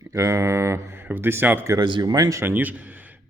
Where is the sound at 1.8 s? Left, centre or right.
Right.